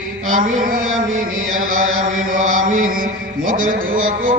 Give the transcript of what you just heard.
আমিন আমিন আল্লাহ, আমিন আমিন। মোদের দোয়া।